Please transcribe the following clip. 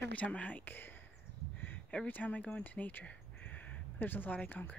Every time I hike, every time I go into nature, there's a lot I conquer.